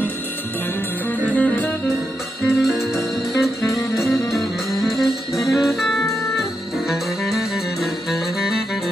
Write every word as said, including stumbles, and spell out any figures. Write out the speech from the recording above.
(no speech)